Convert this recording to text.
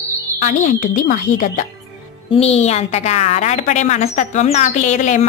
అని అంటుంది మహీగద్ద. నీ అంతగా ఆరాటపడే మనస్తత్వం నాకు లేదులేమ్మా.